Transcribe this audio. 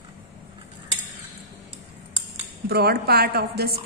Broad part of the.